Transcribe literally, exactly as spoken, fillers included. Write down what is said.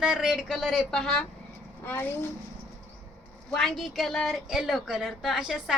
Red colour आहे पहा आणि वांगी colour, yellow colour. तर अशा.